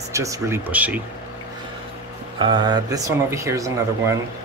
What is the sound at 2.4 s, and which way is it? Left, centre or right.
Speech, centre.